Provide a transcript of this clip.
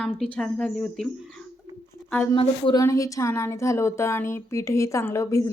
आमटी छान झाली होती. आज माझं पुरणही छान आणि झालं होतं आणि पीठही चांगलं भिजलं.